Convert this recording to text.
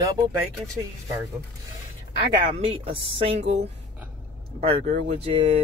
Double bacon cheeseburger. I got me a single burger, which is